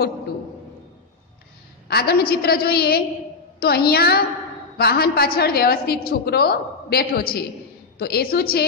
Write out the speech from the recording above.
ખોટું. આગળનું ચિત્ર જોઈએ તો અહીંયા વાહન પાછળ વ્યવસ્થિત છોકરો બેઠો છે, તો એ શું છે?